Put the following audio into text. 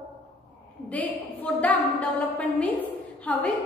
For them development means having